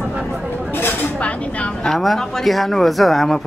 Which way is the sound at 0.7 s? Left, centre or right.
Left.